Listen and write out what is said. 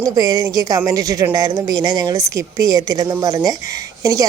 പേര് എനിക്ക് കമന്റ് ഇട്ടിട്ടുണ്ടായിരുന്നു, ബീന ഞങ്ങൾ സ്കിപ്പ് ചെയ്യത്തില്ലെന്നും പറഞ്ഞ്. എനിക്ക്.